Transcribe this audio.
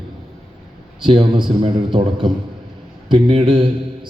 ചെയ്യാവുന്ന സിനിമയുടെ ഒരു തുടക്കം. പിന്നീട്.